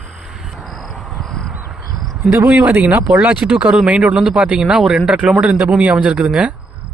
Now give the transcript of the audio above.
இந்த பூமி பார்த்தீங்கன்னா பொள்ளாச்சி டு கரூர் மெயின் ரோட்லேருந்து பார்த்தீங்கன்னா ஒரு 2.5 கிலோமீட்டர் இந்த பூமி அமைஞ்சிருக்குதுங்க.